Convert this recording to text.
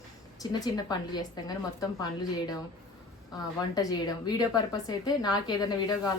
చిన్న చిన్న పనులు చేస్తాం కానీ మొత్తం పనులు చేయడం, వంట చేయడం, వీడియో పర్పస్ అయితే నాకు ఏదైనా వీడియో కావాలి.